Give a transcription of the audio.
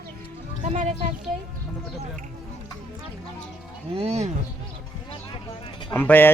તમારે સાથ કોઈ? આમ ભાઈ.